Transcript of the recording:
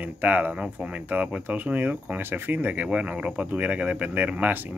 ¿No? Fomentada por Estados Unidos con ese fin de que, bueno, Europa tuviera que depender más y